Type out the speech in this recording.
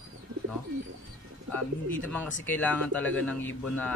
No? Hindi naman kasi kailangan talaga ng ibon na